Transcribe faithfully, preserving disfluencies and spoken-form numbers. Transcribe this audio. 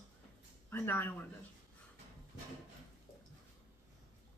I now I know what it is.